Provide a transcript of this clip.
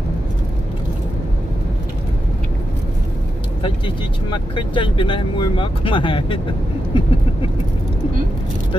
តែជីជីឆ្មាត់ឃើញចេញពីនេះមួយមកខ្មែរ។